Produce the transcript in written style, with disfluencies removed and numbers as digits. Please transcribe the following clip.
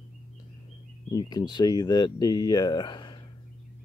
You can see that the